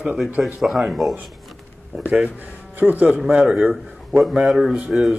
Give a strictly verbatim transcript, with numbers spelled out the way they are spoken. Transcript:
Definitely takes the hindmost. Okay? Truth doesn't matter here. What matters is